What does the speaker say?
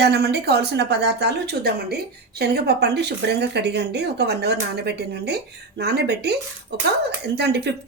అండి కావాల్సిన పదార్థాలు చూద్దామండి. శనగపప్పు అండి శుభ్రంగా కడిగండి, ఒక 1 అవర్ నానబెట్టినండి. నానబెట్టి ఒక ఎంత అండి 50